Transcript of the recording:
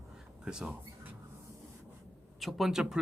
그래서 첫 번째.